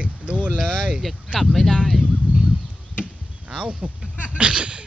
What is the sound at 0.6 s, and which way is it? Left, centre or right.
Vehicle, right.